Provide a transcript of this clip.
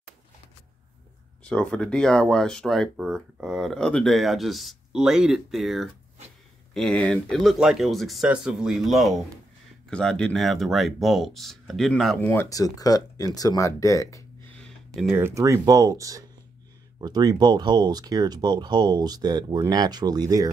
So for the DIY striper, the other day I just laid it there and it looked like it was excessively low because I didn't have the right bolts. I did not want to cut into my deck. And there are three bolts or three bolt holes, carriage bolt holes that were naturally there.